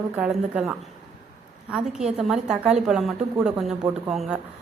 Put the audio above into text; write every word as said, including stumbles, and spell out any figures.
கலந்துக்கலாம். அதுக்கு ஏற்ற மாதிரி தக்காளி பழம் மட்டும் கூட கொஞ்சம் போட்டுக்கோங்க.